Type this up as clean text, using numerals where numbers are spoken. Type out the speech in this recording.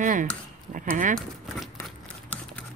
นะคะ